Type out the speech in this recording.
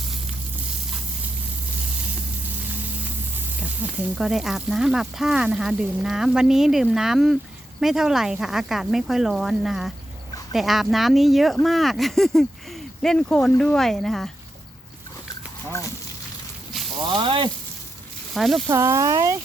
กลับมาถึงก็ได้อาบน้ำอาบท่านะคะ ดื่มน้ำวันนี้ดื่มน้ำไม่เท่าไหร่ค่ะ อากาศไม่ค่อยร้อนนะคะ แต่อาบน้ำนี้เยอะมาก เล่นโคลนด้วยนะคะ เอา ถอย ถอยลูกถอย